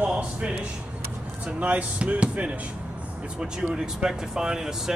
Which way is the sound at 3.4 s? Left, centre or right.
Centre.